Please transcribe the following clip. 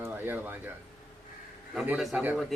അയാൾ വാങ്ങിച്ചതാണ്. നമ്മുടെ സമൂഹത്തിൽ.